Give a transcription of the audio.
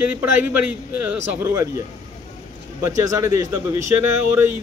दी पढ़ाई बी बड़ी सफर होआ दी ऐ। बच्चे साढ़े देश दा भविष्य न और।